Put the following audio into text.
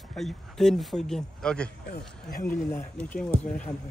Are you pain before game? Okay. Alhamdulillah, the training was very hard.